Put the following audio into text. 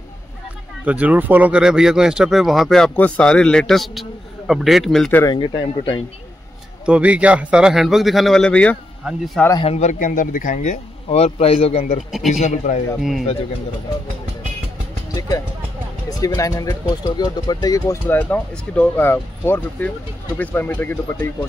तो ज़रूर फॉलो करें भैया को इंस्टा पे, वहाँ पे आपको सारे लेटेस्ट अपडेट मिलते रहेंगे time to time. तो अभी क्या सारा हैंडवर्क दिखाने वाले हैं भैया? हाँ जी, सारा हैंडवर्क के अंदर दिखाएंगे और प्राइसों के अंदर, रीजनेबल प्राइस प्राइसों के अंदर होगा। ठीक है, इसकी भी 900 कॉस्ट होगी। और दुपट्टे की कॉस्ट बता देता हूँ, इसकी 450 रुपीज़ पर मीटर की दुपट्टे की कॉस्ट।